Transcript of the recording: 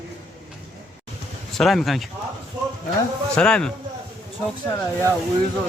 Saray mı kanki? He? Saray mı? Çok saray ya, uyuz.